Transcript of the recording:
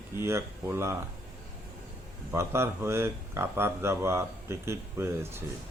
কি এক পোলা বাতার হয়ে কাতার যাবার টিকিট পেয়েছে।